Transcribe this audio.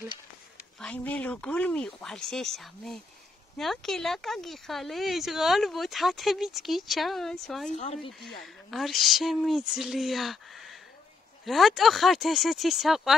ვაიმე როგორ მიყვარს ესა მე. ნაკე ლაკა გიხალ ეს ღალბო თათებიც გიჩანს ვაიმე. ზღარბები არიან. არ შემიძლია. რატო ხართ ესეთი?